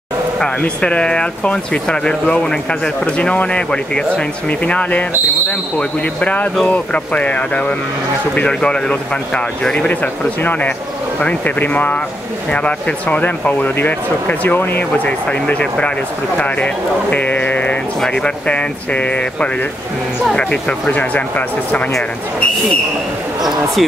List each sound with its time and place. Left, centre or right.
0.4 s speech: centre; by 14.9 s left
15.0 s speech: left
23.4 s speech: centre